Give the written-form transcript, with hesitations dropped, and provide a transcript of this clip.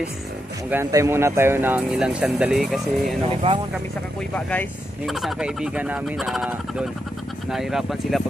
Magantay muna tayo ng ilang sandali kasi ano, Bangon kami sa Kakuyba, guys. Yung isang kaibigan namin doon, nahirapan sila.